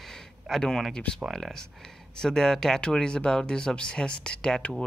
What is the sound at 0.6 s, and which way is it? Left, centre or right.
Speech, centre.